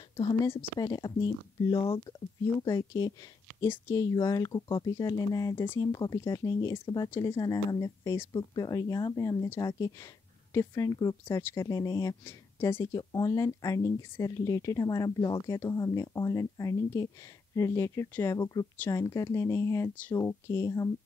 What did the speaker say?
तो हमने सबसे पहले अपनी ब्लॉग व्यू करके इसके URL को कॉपी कर लेना है। जैसे ही हम कॉपी कर लेंगे, इसके बाद चले जाना है हमने फेसबुक पे और यहाँ पे हमने जाके different group search कर लेने हैं। जैसे कि ऑनलाइन अर्निंग से रिलेटेड हमारा ब्लॉग है तो हमने ऑनलाइन अर्निंग के रिलेटेड जो है वो ग्रुप ज्वाइन कर लेने हैं, जो कि हम।